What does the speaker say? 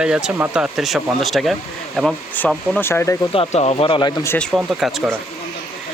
যাচ্ছে মাত্র 3850 টাকা এবং সম্পূর্ণ শাড়িটাই কিন্তু আপনার ওভারঅল একদম শেষ পর্যন্ত কাজ করা।